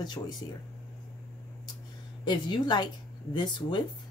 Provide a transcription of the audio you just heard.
A choice here. If you like this width,